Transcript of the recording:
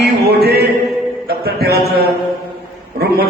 ओझे दप्तर ठेवायचं रूम.